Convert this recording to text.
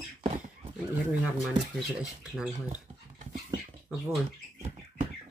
Und irgendwie haben meine Vögel echt Knall heute. Obwohl.